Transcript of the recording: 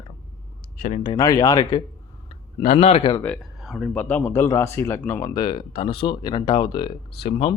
சரி, இன்றைய நாள் யாருக்கு நன்னா இருக்கிறது அப்படின்னு பார்த்தா முதல் ராசி லக்னம் வந்து தனுசு, இரண்டாவது சிம்மம்.